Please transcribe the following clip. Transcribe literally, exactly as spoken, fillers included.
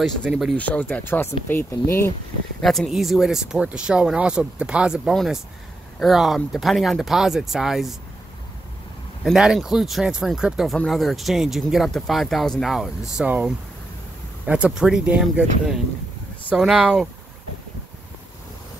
Anybody who shows that trust and faith in me. That's an easy way to support the show, and also deposit bonus, or um, depending on deposit size, and that includes transferring crypto from another exchange, you can get up to five thousand dollars. So that's a pretty damn good thing. So now,